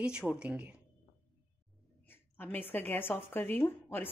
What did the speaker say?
ही छोड़ देंगे। अब मैं इसका गैस ऑफ कर रही हूँ और।